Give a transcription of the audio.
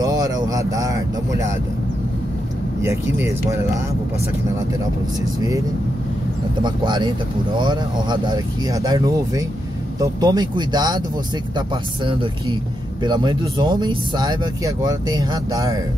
Hora o radar, dá uma olhada. E aqui mesmo, olha lá, vou passar aqui na lateral para vocês verem. Nós estamos a 40 por hora, ó o radar aqui, radar novo, hein? Então tomem cuidado, você que está passando aqui pela Mãe dos Homens, saiba que agora tem radar.